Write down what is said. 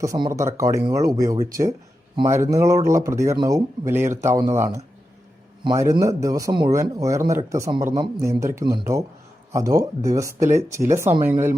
രക്തസമ്മർദ്ദ റെക്കോർഡിങ്ങുകൾ ഉപയോഗിച്ച് മരുന്നുകളോടുള്ള പ്രതികരണവും വിലയിരുത്താവുന്നതാണ്. മരുന്ന് ദിവസം മുഴുവൻ ഉയർന്ന രക്തസമ്മർദ്ദം നിയന്ത്രിക്കുന്നുണ്ടോ, അതോ ദിവസത്തിലെ ചില സമയങ്ങളിൽ